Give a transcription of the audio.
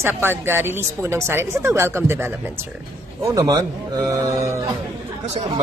Sa pag-release po ng SALN, is it a welcome development, sir? Oo naman. Kasi